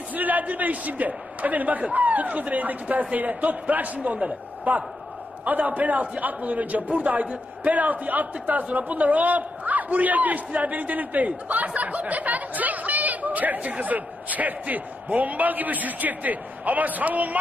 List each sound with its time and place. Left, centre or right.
0.1 s a man's voice: right